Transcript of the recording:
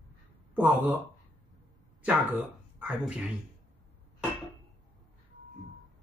不好喝，价格还不便宜。